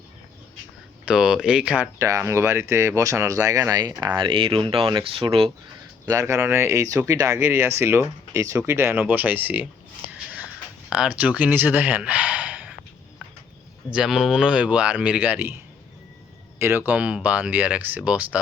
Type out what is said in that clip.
তো এই খাটটা আমগো বাড়িতে বসানোর জায়গা নাই, আর এই রুমটা অনেক ছোটো, যার কারণে এই চৌকিটা আগেরই আছিল, এই চৌকিটা এনে বসাইছি। আর চৌকির নিচে দেখেন যেমন মনে হইব আর্মির গাড়ি, এরকম বান দিয়া রাখছে বস্তা।